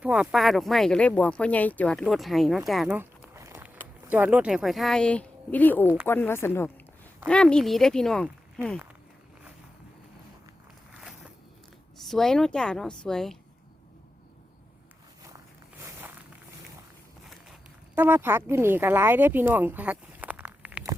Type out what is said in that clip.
พ่อป้าดอกไม้ก็เลยบอกพ่อใหญ่จอดรถให้เนาะจ้าเนาะ จอดรถให้ข่อยถ่ายวิดีโอก่อนว่าสนอก งามอีหลีได้พี่น้อง สวยเนาะจ้าเนาะสวย แต่ว่าผักอยู่นี่ก็หลายได้พี่น้องผัก